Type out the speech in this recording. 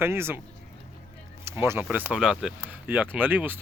Механізм можна переставляти як на ліву.